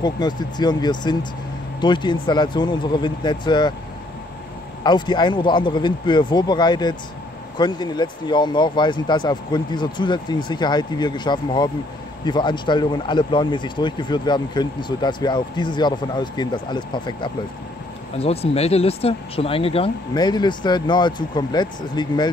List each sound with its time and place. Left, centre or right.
0.0 s speech: centre
4.8 s speech: centre